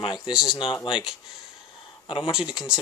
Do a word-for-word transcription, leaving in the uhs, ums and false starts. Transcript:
Mic. This is not like, I don't want you to consider